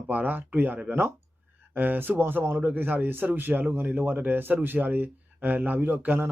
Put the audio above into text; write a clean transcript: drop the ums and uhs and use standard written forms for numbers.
ပါတာတွေ့ရတယ်ဗျနော်။အဲစုပေါင်းဆက်ပေါင်းလုပ်တဲ့ကိစ္စတွေစက်တူရှယ်ယာလုပ်ငန်းတွေလုပ်ရတတ်တယ်စက်တူရှယ်ယာတွေအဲလာပြီးတော့ကမ်းလှမ်း။